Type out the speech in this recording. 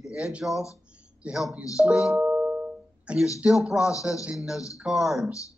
The edge off to help you sleep. And you're still processing those carbs.